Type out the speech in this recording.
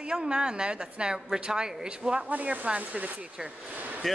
A young man now that's now retired, what are your plans for the future? Yeah,